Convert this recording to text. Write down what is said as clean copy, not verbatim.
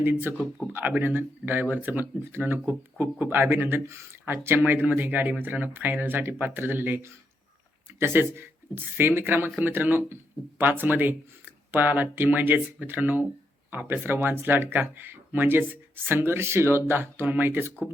नंदींचं खूप खूप अभिनंदन, ड्रायव्हरचं पण मित्रांनो खूप खूप खूप अभिनंदन. आजच्या मैदानामध्ये गाडी मित्रांनो फायनलसाठी पात्र झालेली आहे. तसेच सेमी क्रमांक मित्रांनो 5मध्ये पळाला ती म्हणजेच मित्रांनो आपल्या सर्वांचा लाडका म्हणजेच संघर्ष योद्धा, तुम्हाला माहितीच खूप.